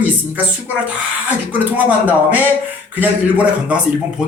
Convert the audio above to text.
있으니까 수군을 다 육군에 통합한 다음에 그냥 일본에 건너가서 일본.